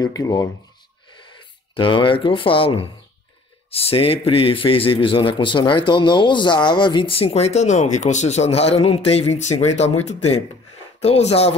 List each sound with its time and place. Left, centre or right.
0.0 s speech: centre
1.8 s a man's voice: left